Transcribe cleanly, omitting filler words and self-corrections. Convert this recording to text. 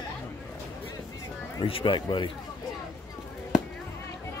Reach back, buddy.